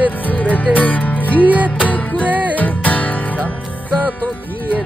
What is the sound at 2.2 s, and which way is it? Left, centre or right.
Music, right.